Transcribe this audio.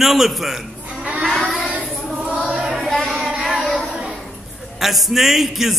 Elephant. A snake is